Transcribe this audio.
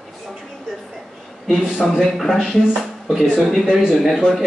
Between the fetch. If something crashes, okay, so if there is a network